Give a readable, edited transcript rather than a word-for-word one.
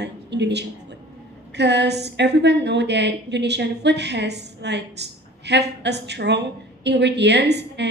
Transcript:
Indonesian food, because everyone know that Indonesian food has like have a strong ingredients.